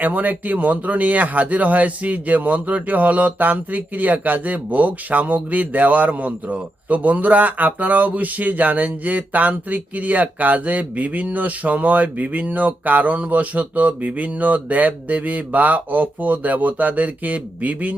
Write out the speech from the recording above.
এমন একটি মন্ত্র নিয়ে হাজির হয়েছি, যে মন্ত্রটি হলো তান্ত্রিক ক্রিয়া কাজে ভোগ সামগ্রী দেওয়ার মন্ত্র। তো বন্ধুরা, আপনারা অবশ্যই জানেন যে তান্ত্রিক ক্রিয়া কাজে বিভিন্ন সময় বিভিন্ন কারণবশত বিভিন্ন দেব দেবী বা অপদেবতাদেরকে বিভিন্ন